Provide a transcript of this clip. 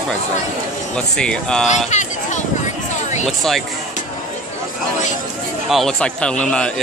Let's see. Looks like Petaluma.